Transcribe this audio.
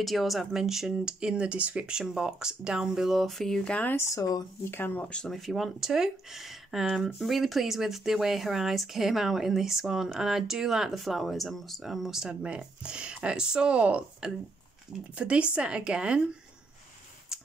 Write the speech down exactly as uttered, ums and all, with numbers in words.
Videos I've mentioned in the description box down below for you guys, so you can watch them if you want to. Um, I'm really pleased with the way her eyes came out in this one, and I do like the flowers, I must, I must admit. Uh, so for this set again,